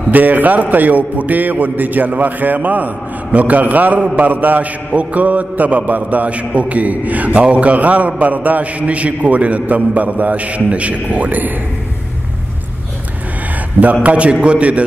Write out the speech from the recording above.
د غر ته یو پوټې غوندې جلوه خیمه، نو که غر برداشت وکړ ته به برداشت وکړې، او که غر برداشت نشي کولی نو تم برداشت نشي کولی. د قچې ګوتې د.